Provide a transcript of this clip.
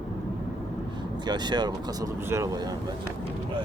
Ya şey araba, kasalı güzel araba yani bence.